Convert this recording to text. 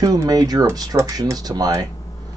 Two major obstructions to my